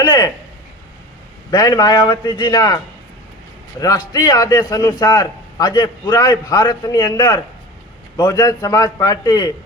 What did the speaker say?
અને બેન માયાવતીજીના રાષ્ટ્રીય આદેશ અનુસાર આજે પૂરા ભારતની અંદર બહુજન સમાજ પાર્ટી.